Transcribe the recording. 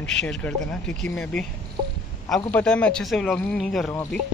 Share कर देना, क्योंकि मैं अभी, आपको पता है मैं अच्छे से व्लॉगिंग नहीं कर रहा हूँ अभी।